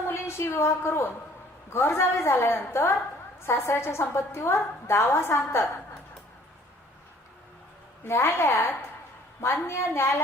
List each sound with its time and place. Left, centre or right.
0.1 s a woman's voice: left
8.0 s a woman's voice: left